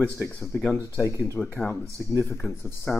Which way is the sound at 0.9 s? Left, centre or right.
Left.